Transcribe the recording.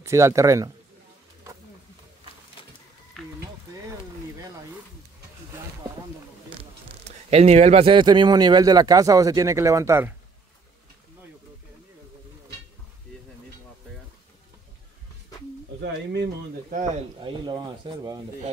Si da el terreno. Sí, no sé el nivel ahí, ya cuadrando lo que es la... ¿El nivel va a ser este mismo nivel de la casa o se tiene que levantar? No, yo creo que ese nivel sería. Sí, ese mismo va a pegar. O sea, ahí mismo donde está, ahí lo van a hacer, ¿va? Donde está.